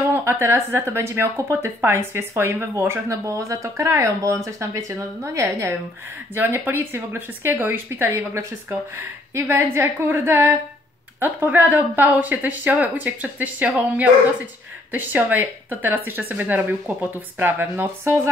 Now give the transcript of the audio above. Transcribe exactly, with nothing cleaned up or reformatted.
A teraz za to będzie miał kłopoty w państwie swoim we Włoszech, no bo za to karają, bo on coś tam, wiecie, no, no nie, nie wiem, działanie policji, w ogóle wszystkiego i szpital i w ogóle wszystko. I będzie, kurde, odpowiadał, bał się teściowej, uciekł przed teściową, miał dosyć teściowej, to teraz jeszcze sobie narobił kłopotów z prawem. No co za